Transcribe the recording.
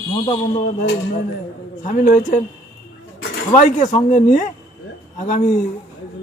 মমতা বন্দ্যোপাধ্যায়ের উন্নয়নে সামিল হয়েছেন। সবাইকে সঙ্গে নিয়ে আগামী।